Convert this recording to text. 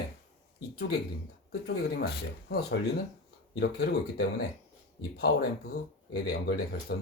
이쪽에 그립니다. 끝쪽에 그리면 안 돼요. 항상 전류는 이렇게 흐르고 있기 때문에 이 파워램프에 대해 연결된 결선은